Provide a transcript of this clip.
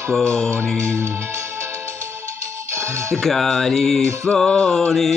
California.